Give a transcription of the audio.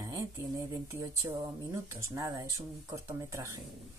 Tiene 28 minutos, nada, es un cortometraje.